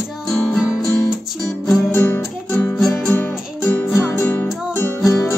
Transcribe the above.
Kimdir gedibdi insan yoludur.